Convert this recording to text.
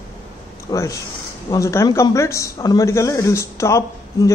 Right. Once the time completes, automatically it will stop.